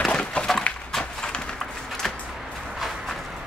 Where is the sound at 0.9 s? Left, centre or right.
Centre.